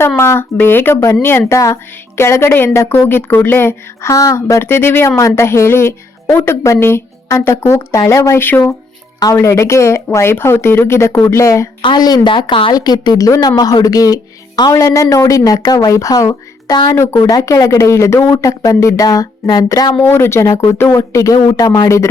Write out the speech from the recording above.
ಅಮ್ಮ ಬೇಗ ಬನ್ನಿ ಅಂತ ಕೆಳಗಡೆಯಿಂದ ಕೂಗಿದ ಕೂಡ್ಲೆ, ಹಾ ಬರ್ತಿದೀವಿ ಅಮ್ಮ ಅಂತ ಹೇಳಿ ಊಟಕ್ಕೆ ಬನ್ನಿ ಅಂತ ಕೂಗ್ತಾಳೆ ವೈಶು. ಅವಳೆಡೆಗೆ ವೈಭವ್ ತಿರುಗಿದ ಕೂಡ್ಲೆ ಅಲ್ಲಿಂದ ಕಾಲ್ ಕಿತ್ತಿದ್ಲು ನಮ್ಮ ಹುಡುಗಿ. ಅವಳನ್ನ ನೋಡಿ ನಕ್ಕ ವೈಭವ್ ತಾನು ಕೂಡ ಕೆಳಗಡೆ ಇಳಿದು ಊಟಕ್ಕೆ ಬಂದಿದ್ದ. ನಂತರ ಮೂರು ಜನ ಕೂತು ಒಟ್ಟಿಗೆ ಊಟ ಮಾಡಿದ್ರು.